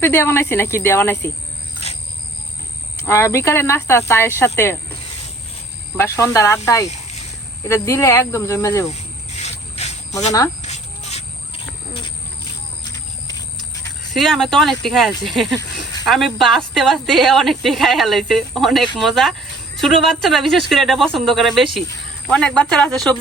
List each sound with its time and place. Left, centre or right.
0.0 s speech: centre
3.1 s speech: centre
6.0 s speech: centre
6.8 s a sound: left
7.7 s speech: centre
8.9 s a sound: left
14.1 s a woman's voice: centre